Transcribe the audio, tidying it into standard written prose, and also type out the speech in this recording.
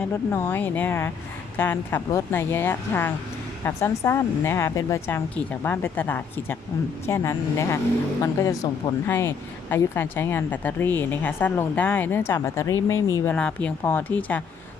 รถน้อยนะคะการขับรถในระยะทางแบบสั้นๆนะคะเป็นประจำขี่จากบ้านไปตลาดขี่จากแค่นั้นนะคะมันก็จะส่งผลให้อายุการใช้งานแบตเตอรี่นะคะสั้นลงได้เนื่องจากแบตเตอรี่ไม่มีเวลาเพียงพอที่จะ